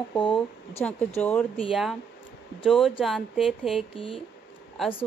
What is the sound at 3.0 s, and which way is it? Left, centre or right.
Speech, centre.